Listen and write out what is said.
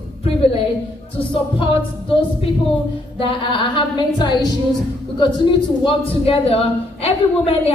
Privilege to support those people that have mental issues. We continue to work together. Every woman.